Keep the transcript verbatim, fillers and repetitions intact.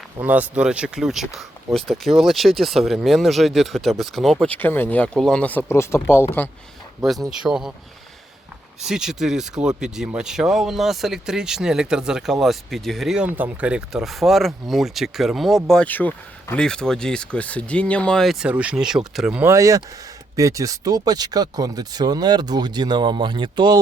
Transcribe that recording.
У нас, до речі, ключик ось такий у Лачетті, современный вже йде, хоча б з кнопочками, не як у Ланоса просто палка без нічого. Всі чотири склопідіймача у нас електричні, електродзеркала з підігрівом, там коректор фар, мультикермо бачу, ліфт водійського сидіння мається, ручничок тримає, п'ятиступочка, кондиціонер, двохдінова магнітола.